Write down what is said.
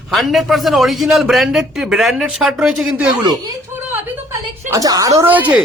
100% original branded branded shirt রয়েছে কিন্তু এগুলো। ये छोड़ो, अभी तो कलेक्शन। আচ্ছা, আরো রয়েছে।